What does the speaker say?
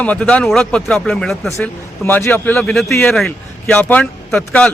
मतदान ओळखपत्र आपल्याला मिळत नसेल, तर माझी आपल्याला विनंती हे राहील की आपण तत्काल.